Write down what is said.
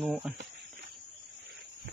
Nguan.